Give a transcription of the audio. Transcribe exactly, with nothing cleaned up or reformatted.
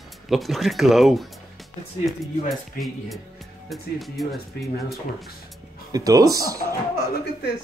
Look, look at it glow. Let's see if the U S B, let's see if the U S B mouse works. It does. Oh, look at this.